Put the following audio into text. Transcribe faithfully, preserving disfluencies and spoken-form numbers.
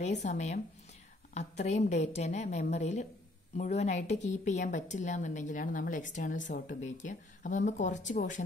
സമയം അത്രയും ഡേറ്റേനെ മെമ്മറിയിൽ മുഴുവനായിട്ട് കീപ്പ് ചെയ്യാൻ പറ്റില്ല എന്നുണ്ടെങ്കിലാണ് നമ്മൾ എക്സ്റ്റേണൽ സോർട്ട് ഉപയോഗിക്കുക. അപ്പോൾ നമ്മൾ കുറച്ച് പോർഷൻ.